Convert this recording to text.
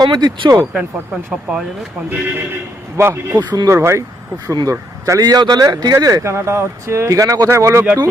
কমে দিচ্ছ? প্যান্ট ফট প্যান্ট সব পাওয়া যাবে 50 টাকা। বাহ, খুব সুন্দর ভাই, খুব সুন্দর। চালিয়ে যাও তাহলে, ঠিক আছে। ঠিকানাটা হচ্ছে, ঠিকানা কোথায় বলো একটু।